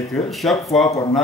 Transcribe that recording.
Que chaque fois qu'on a